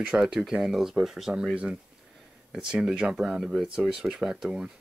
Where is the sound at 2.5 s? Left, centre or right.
Centre.